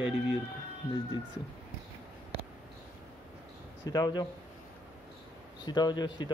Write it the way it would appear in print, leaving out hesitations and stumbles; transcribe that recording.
Teddy bear को नज़दीक से। सीधा हो जाओ, सीधा हो जाओ, सीधा।